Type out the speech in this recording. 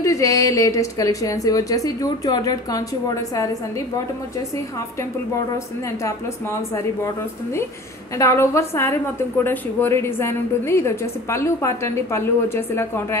J latest collections. ఇవి వచ్చేసి jute georgette Kanchi border saris అండి. బాటమ్ వచ్చేసి half temple border వస్తుంది అండ్ టాప్లో స్మాల్ శారీ బార్డర్ వస్తుంది. And all over sari మొత్తం కూడా షిబోరి డిజైన్ ఉంటుంది. ఇది వచ్చేసి పళ్ళు పార్ట్ అండి. పళ్ళు వచ్చేసి ఇలా కాంట్రాస్ట్.